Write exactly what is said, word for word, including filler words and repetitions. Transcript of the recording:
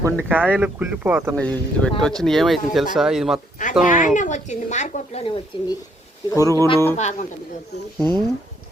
కొన్ని కాయలు కుళ్ళిపోతున్నాయి. ఇది ఇట్ట వచ్చింది, ఏమైతుంది తెలుసా? ఇది మొత్తం అది ఆడనే వచ్చింది, మార్కెట్లోనే వచ్చింది. ఇదిగో పురుగులు. ఇటు పక్క బాగుంటది గోపి. ఉమ్.